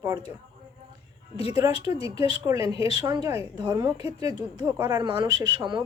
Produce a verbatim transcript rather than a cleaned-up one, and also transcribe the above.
তাৎপর্য। ধৃতরাষ্ট্র জিজ্ঞেস করলেন, হে সঞ্জয়, ধর্মক্ষেত্রে যুদ্ধ করার মানুষের সম।